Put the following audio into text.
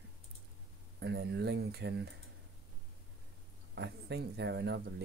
And then Lincoln, I think they're another